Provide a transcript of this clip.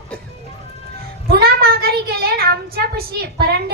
पुन्हा माघारी गेले आणि आमच्यापाशी परांड्या.